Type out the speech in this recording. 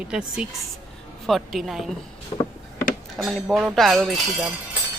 এটা 649, তার মানে বড়টা আরও বেশি দাম।